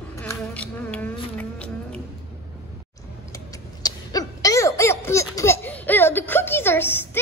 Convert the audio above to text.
Ew, ew, ew, the cookies are